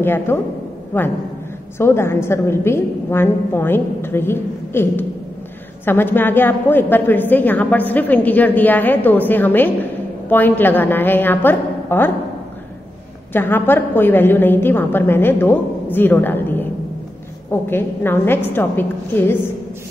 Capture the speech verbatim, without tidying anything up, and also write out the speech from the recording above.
गया तो one. So the answer will be one point three eight. समझ में आ गया आपको? एक बार फिर से, यहाँ पर सिर्फ इंटीजर दिया है तो उसे हमें पॉइंट लगाना है यहाँ पर, और जहां पर कोई वैल्यू नहीं थी वहां पर मैंने दो जीरो डाल दिए। Okay, now next topic is.